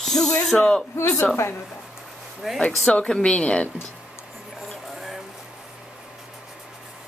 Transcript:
Who isn't fine with that? Right? Like, so convenient. And your other arm.